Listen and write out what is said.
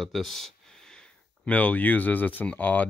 That this mill uses. It's an odd